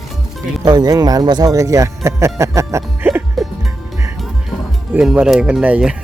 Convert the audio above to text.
เอาหยังหมานบ่เศร้าจักเที่ย อื่นบ่ได้เพิ่นได้อยู่